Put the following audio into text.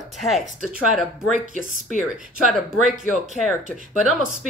Attacks to try to break your spirit, try to break your character. But I'm going to speak.